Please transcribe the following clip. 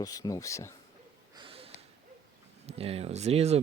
Проснувся. Я його зрізав.